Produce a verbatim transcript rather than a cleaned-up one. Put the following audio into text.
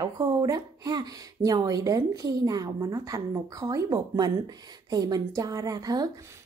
Khô đó ha, nhồi đến khi nào mà nó thành một khối bột mịn thì mình cho ra thớt.